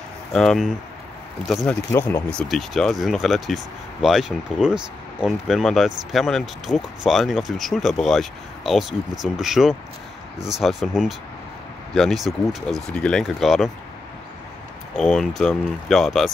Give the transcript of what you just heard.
Da sind halt die Knochen noch nicht so dicht, ja. Sie sind noch relativ weich und porös. Und wenn man da jetzt permanent Druck, vor allen Dingen auf den Schulterbereich, ausübt mit so einem Geschirr, ist es halt für einen Hund ja nicht so gut, also für die Gelenke gerade. Und ja, da ist